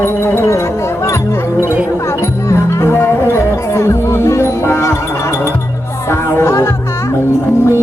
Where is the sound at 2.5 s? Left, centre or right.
Left.